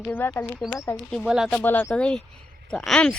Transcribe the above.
બાકા જીકી બાકા જીકી બોલાવતા બોલાવતા જવી તો આમ.